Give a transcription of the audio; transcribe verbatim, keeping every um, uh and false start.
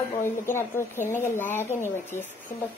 लेकिन अब तो खेलने के लायक ही नहीं बची, इससे बस।